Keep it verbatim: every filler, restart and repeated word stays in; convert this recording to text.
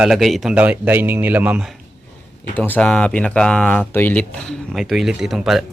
Lalagay itong di- dining nila, ma'am. Itong sa pinaka toilet. May toilet itong pa-